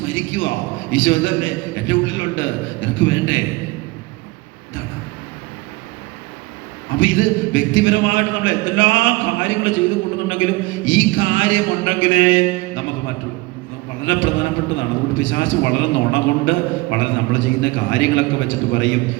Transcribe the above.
മരിക്കുക. ഈശോ ഇതല്ലേ എന്റെ ഉള്ളിലുണ്ട്, നിനക്ക് വേണ്ടേ? ഇതാണ്. അപ്പൊ ഇത് വ്യക്തിപരമായിട്ട് നമ്മൾ എന്തെല്ലാം കാര്യങ്ങൾ ചെയ്തു കൂട്ടുന്നുണ്ടെങ്കിലും ഈ കാര്യമുണ്ടെങ്കിലേ നമുക്ക് മറ്റു വളരെ പ്രധാനപ്പെട്ടതാണ്. അതുകൊണ്ട് പിശാച് വളരെ നുണ കൊണ്ട് വളരെ നമ്മൾ ചെയ്യുന്ന കാര്യങ്ങളൊക്കെ വെച്ചിട്ട് പറയും.